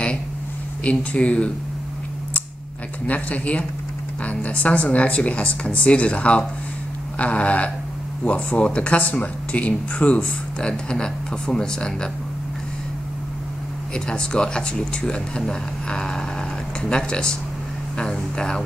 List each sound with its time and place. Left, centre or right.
0.8 s speech: left
3.1 s speech: left
13.9 s speech: centre